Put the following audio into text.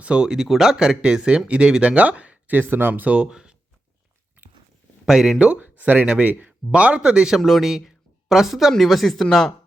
So ఇది కూడా కరెక్టే, సేమ్ ఇదే విధంగా చేస్తున్నాం. సో పై రెండు సరైనవే. భారతదేశంలోని ప్రస్తుతం నివసిస్తున్న